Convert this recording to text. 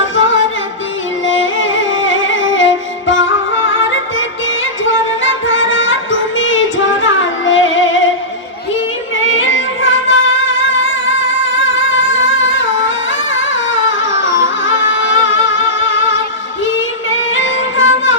করে দিলে, পাহাড় থেকে ঝর্ণা ধারা তুমি ঝরালে, হিমেল হাওয়া, হিমেল হাওয়া।